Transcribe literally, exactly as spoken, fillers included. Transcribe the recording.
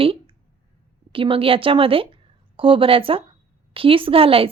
की मग याच्यामध्ये खोबऱ्याचा खीस घालायचा.